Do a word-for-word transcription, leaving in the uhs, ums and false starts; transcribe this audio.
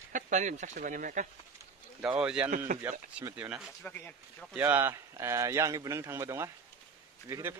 Het pani rimsak sebani meka. Dao jan biap simationa. Ya, yang ni bunang thangba donga. Bikite.